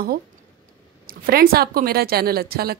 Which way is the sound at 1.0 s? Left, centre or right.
Right.